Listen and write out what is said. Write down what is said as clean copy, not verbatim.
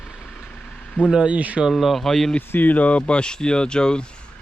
Buna inşallah hayırlısıyla başlayacağız.